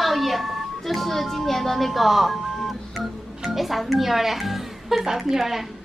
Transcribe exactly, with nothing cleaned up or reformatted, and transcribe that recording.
老爷，这是今年的那个，哎，啥子泥儿嘞？啥子泥儿嘞？